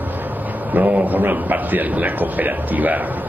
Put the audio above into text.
No forman parte de alguna cooperativa.